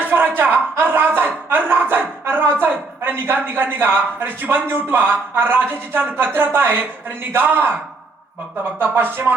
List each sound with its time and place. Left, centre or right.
0.0 s a man's voice: right
8.8 s a man's voice: right